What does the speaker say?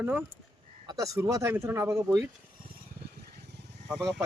मित्रांनो, आता सुरुवात आहे मित्रांनो. हा बघा बोईट, हा बघा.